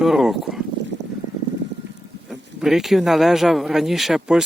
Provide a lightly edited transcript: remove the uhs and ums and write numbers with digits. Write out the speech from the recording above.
Року. Бриків належав раніше.